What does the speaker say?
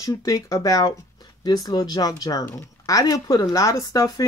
You think about this little junk journal. I didn't put a lot of stuff in.